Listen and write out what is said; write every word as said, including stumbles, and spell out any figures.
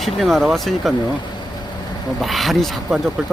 힐링하러 왔으니까요. 어, 많이 잡고 안 잡고.